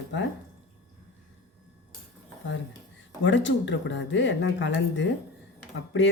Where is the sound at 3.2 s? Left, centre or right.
Left.